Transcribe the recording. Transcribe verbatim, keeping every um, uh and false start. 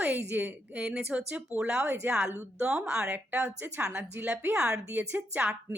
এই যে এনেছে হচ্ছে পোলাও, এই যে আলুর দম, আর একটা হচ্ছে ছানার জিলাপি, আর দিয়েছে চাটনি।